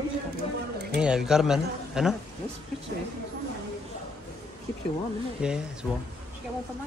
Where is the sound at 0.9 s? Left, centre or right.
Centre.